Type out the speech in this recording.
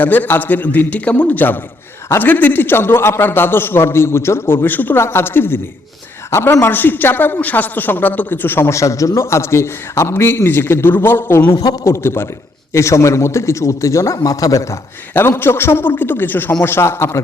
আজকের দিনটি কেমন যাবে? আজকের দিনটি চন্দ্র আপনার দ্বাদশ ঘর দিয়ে গোচর করবে। সুতরাং আজকের দিনে আপনার মানসিক চাপ এবং স্বাস্থ্য সংক্রান্ত কিছু সমস্যার জন্য আজকে আপনি নিজেকে দুর্বল অনুভব করতে পারেন। এই সময়ের মধ্যে কিছু উত্তেজনা, মাথা ব্যথা এবং চোখ সম্পর্কিত কিছু সমস্যা আপনার।